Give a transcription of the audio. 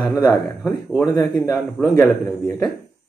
දාගන්න. හොඳේ. ඕන තැනකින් දාන්න පුළුවන් ගැලපෙන විදිහට.